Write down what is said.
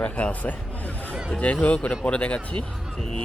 রাখা আছে। তো যাই হোক, ওটা পরে দেখাচ্ছি।